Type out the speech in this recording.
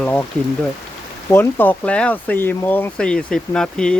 รอกินด้วย ฝนตกแล้ว4 โมง 40 นาที